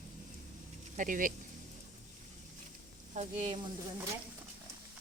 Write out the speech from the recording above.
ಅರಿವೆ. ಹಾಗೆ ಮುಂದೆ ಬಂದರೆ.